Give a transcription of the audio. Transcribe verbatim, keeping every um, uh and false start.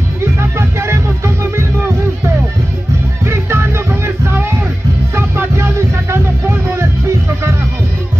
Y zapatearemos con el mismo gusto, gritando con el sabor, zapateando y sacando polvo del piso, carajo.